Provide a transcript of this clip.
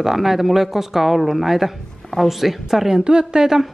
Näitä mulla ei ole koskaan ollut näitä Aussie-sarjan tuotteita.